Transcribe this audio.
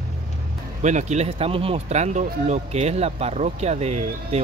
Bueno, aquí les estamos mostrando lo que es la parroquia de